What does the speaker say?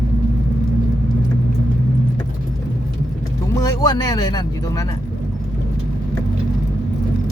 ถุงมือไอ้อ้วนแน่เลยนั่นอยู่ตรงนั้นน่ะ